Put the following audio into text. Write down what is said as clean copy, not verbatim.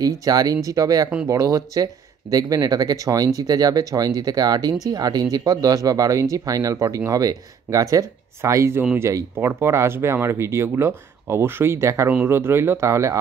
এই 4 ইঞ্চি টবে এখন বড় হচ্ছে, দেখবেন এটা থেকে 6 ইঞ্চিতে যাবে, 6 ইঞ্চি থেকে 8 ইঞ্চি, 8 ইঞ্চির পর 10 বা 12 ইঞ্চি ফাইনাল পটিং হবে গাছের সাইজ অনুযায়ী। পরপর আসবে আমার ভিডিওগুলো, অবশ্যই দেখার অনুরোধ রইল। তাহলে।